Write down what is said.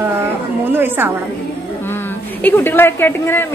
3 വയസ്സാവണം. ഈ കുട്ടികളൊക്കെ ആയിട്ട് ഇങ്ങനെ.